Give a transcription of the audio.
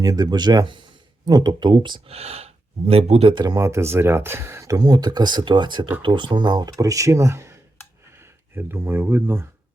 ДБЖ, ну тобто УПС, не буде тримати заряд. Тому така ситуація. Тобто основна от причина, я думаю, видно.